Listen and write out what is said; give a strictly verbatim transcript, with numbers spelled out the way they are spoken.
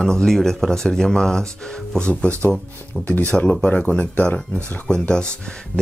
Manos libres para hacer llamadas, por supuesto utilizarlo para conectar nuestras cuentas de